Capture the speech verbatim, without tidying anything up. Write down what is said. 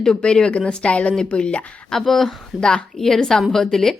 ഉപ്പേരി വെക്കുന്ന സ്റ്റൈലൊന്നും ഇപ്പോൾ ഇല്ല. അപ്പോൾ ദാ ഈ ഒരു സംഭവത്തിൽ.